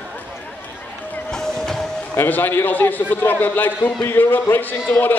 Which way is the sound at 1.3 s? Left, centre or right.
Centre.